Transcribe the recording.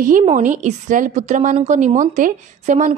ଏହି ମଣି ଇସ୍ରାଏଲ ପୁତ୍ରମାନଙ୍କ ନିମନ୍ତେ ସେମାନଙ୍କ।